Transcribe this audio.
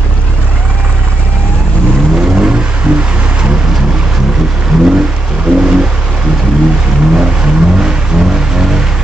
(no speech)